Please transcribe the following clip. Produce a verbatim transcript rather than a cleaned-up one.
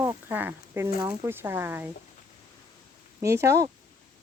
คค่ะ เป็นน้องผู้ชาย มีโชค